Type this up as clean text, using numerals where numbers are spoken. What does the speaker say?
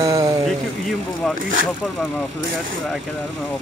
Lekin uyim bo'lmadi, uy topolmadim. Xudoga shukur, akalarim.